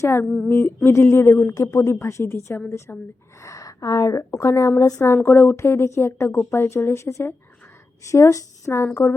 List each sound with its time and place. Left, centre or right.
0.0 s a woman's voice: left
0.3 s a woman's voice: centre
0.9 s a woman's voice: left
3.4 s a woman's voice: left
5.1 s a woman's voice: left